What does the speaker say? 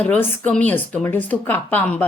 रस कमी असतो, म्हणजेच तो कापा आंबा.